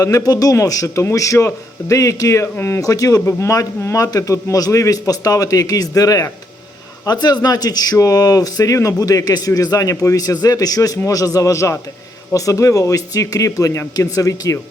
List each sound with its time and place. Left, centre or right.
0.0 s a man's voice: left
2.6 s speech: left
2.8 s a man's voice: left
3.8 s a man's voice: left
7.0 s a man's voice: left
7.9 s a man's voice: left
9.9 s speech: left
10.2 s a man's voice: left